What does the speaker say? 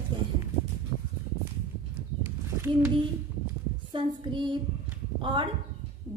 हैं। हिंदी, संस्कृत और।